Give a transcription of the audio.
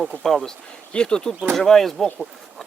Купалось. Ті, хто тут проживає збоку,